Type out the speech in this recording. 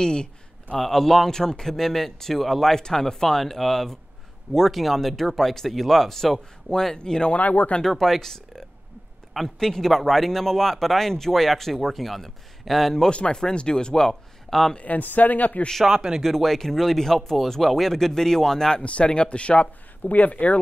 A long-term commitment to a lifetime of fun of working on the dirt bikes that you love. So when I work on dirt bikes, I'm thinking about riding them a lot, but I enjoy actually working on them. And most of my friends do as well. And setting up your shop in a good way can really be helpful as well. We have a good video on that and setting up the shop, but we have air